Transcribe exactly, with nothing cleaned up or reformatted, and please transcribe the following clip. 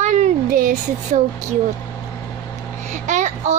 On this, it's so cute. And